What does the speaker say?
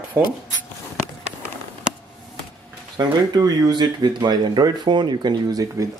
Phone. So I'm going to use it with my Android phone. You can use it with